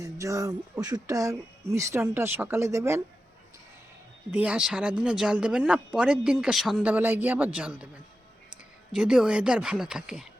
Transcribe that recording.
ওষুধটা মিশ্রণটা সকালে দেবেন, দিয়ে আর সারাদিনে জল দেবেন না, পরের দিনকে সন্ধ্যাবেলায় গিয়ে আবার জল দেবেন, যদি ওয়েদার ভালো থাকে।